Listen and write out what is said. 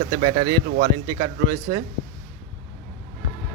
সাথে ব্যাটারির warranty card রয়েছে।